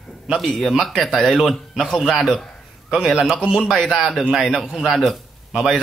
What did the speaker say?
Nó bị mắc kẹt tại đây luôn, nó không ra được. Có nghĩa là nó có muốn bay ra đường này nó cũng không ra được, mà bay.